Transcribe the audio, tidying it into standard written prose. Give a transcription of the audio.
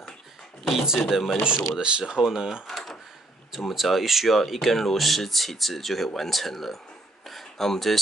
抑制的门锁的时候呢，我们只要需要一根螺丝起子就可以完成了。那我们这。